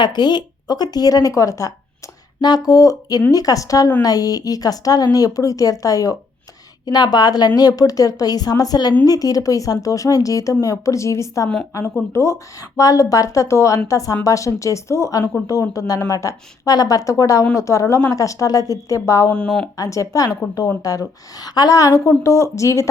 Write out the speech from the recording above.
ఒక తీరని కొరత. నాకు ఎన్ని కష్టాలు ఉన్నాయి, ఈ కష్టాలన్నీ ఎప్పుడు తీరుతాయో, నా బాధలన్నీ ఎప్పుడు తీరుతాయి, ఈ సమస్యలన్నీ తీరిపోయి సంతోషమైన జీవితం మేము ఎప్పుడు జీవిస్తాము అనుకుంటూ వాళ్ళు భర్తతో అంతా సంభాషణ చేస్తూ అనుకుంటూ ఉంటుందన్నమాట. వాళ్ళ భర్త కూడా అవును, త్వరలో మన కష్టాలు తీరితే బాగుండు అని చెప్పి అనుకుంటూ ఉంటారు. అలా అనుకుంటూ జీవితం.